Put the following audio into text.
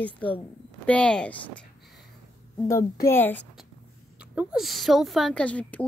Is the best. The best. It was so fun because we